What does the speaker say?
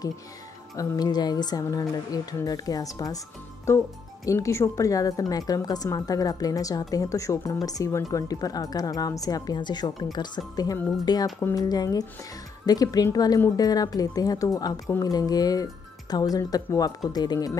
की मिल जाएगी 700-800 के आसपास। तो इनकी शॉप पर ज़्यादातर मैक्रम का सामान था। अगर आप लेना चाहते हैं तो shop number C120 पर आकर आराम से आप यहाँ से शॉपिंग कर सकते हैं। मुड्डे आपको मिल जाएंगे। देखिए प्रिंट वाले मुड्डे अगर आप लेते हैं तो वो आपको मिलेंगे 1000 तक, वो आपको दे देंगे।